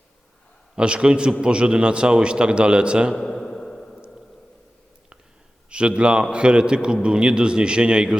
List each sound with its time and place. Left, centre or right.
0.8 s a man's voice: centre
3.2 s a sound: centre
5.7 s a man's voice: centre